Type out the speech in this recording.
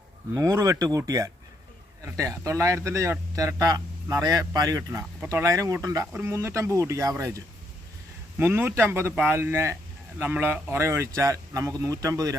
100 വെട്ട് കൂട്ടിയാൽ ചിരട്ടയാണ്. 900-ന്റെ ചിരട്ട നിറയെ പാല് കിട്ടണം. അപ്പോൾ 900 കൂട്ടണ്ട, ഒരു 350 കൂട്ടിക്കുക ആവറേജ്. 350 പാലിനെ നമ്മൾ ഉറയൊഴിച്ചാൽ നമുക്ക് 150 രൂപ.